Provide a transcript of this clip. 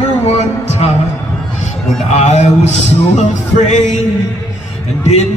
One time when I was so afraid and didn't.